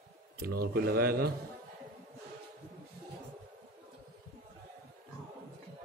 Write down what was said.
चलो और कोई लगाएगा?